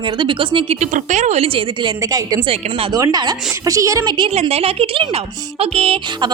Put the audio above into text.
Because ഞാൻ kit prepare പോലും ചെയ്തിട്ടില്ല എന്തൊക്കെ ഐറ്റംസ് വെക്കണം എന്ന്, അതുകൊണ്ടാണ്. പക്ഷേ ഈ ഒരു മെറ്റീരിയൽ എന്തായാലും ആ കിറ്റിലുണ്ടാവും. ഓക്കെ, അപ്പോൾ.